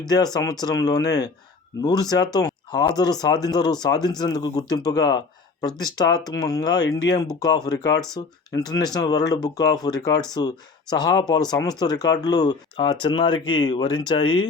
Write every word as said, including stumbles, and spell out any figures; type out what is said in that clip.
విద్యా సంవత్సరంలోనే నూరు శాతం హాజరు సాధించరు సాధించినందుకు గుర్తింపుగా ప్రతిష్టాత్మకంగా Indian Book of Records, International World Book of Records సహా పలు సంస్థ రికార్డులు ఆ చిన్నారికి వరించాయి.